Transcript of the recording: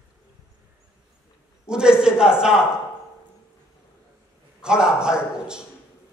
उद्देश्यका साथ खडा भएको छु।